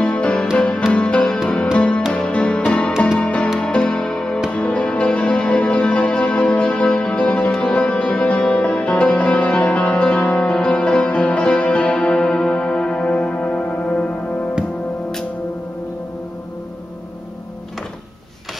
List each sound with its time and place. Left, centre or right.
0.1 s music: left
4.5 s music: left
13.7 s music: left